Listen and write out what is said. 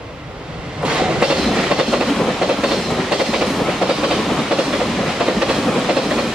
(no speech)